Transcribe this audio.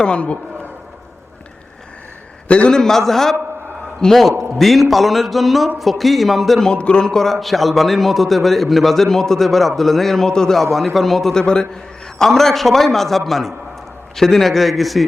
মানব। এই জন্য মাযহাব মত, দিন পালনের জন্য ফকি ইমামদের মত গ্রহণ করা, সে আলবানির মত হতে পারে, ইবনে বাজের মত হতে পারে, আব্দুল্লাহ জাঙ্গের মত হতে, আবু হানিফার মত হতে পারে। আমরা সবাই মাযহাব মানি। সেদিন এক জায়গায় গেছি,